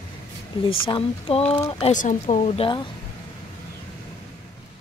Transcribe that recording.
Beli sampo, sampo udah.